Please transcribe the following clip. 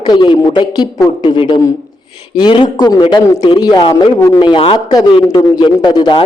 வாழ்க்கையை முடக்கி போட்டுவிடும். இருக்கும் இடம் தெரியாமல் உன்னை ஆக்க வேண்டும் என்பதுதான்.